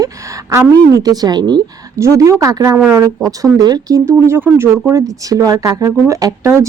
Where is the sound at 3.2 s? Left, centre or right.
Right.